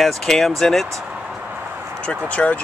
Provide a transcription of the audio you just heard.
Has cams in it, trickle charge.